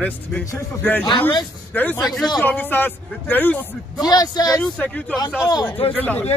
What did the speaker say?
Arrest me. They use security officers. They use security officers to intimidate.